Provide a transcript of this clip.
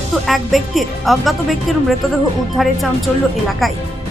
এক ব্যক্তির অজ্ঞাত ব্যক্তির মৃতদেহ উদ্ধারে চাঞ্চল্য এলাকায়।